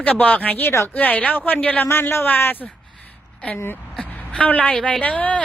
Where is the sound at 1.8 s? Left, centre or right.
Left.